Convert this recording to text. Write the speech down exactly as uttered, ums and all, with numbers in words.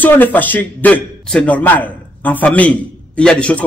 Si on est fâché d'eux, c'est normal. En famille, il y a des choses.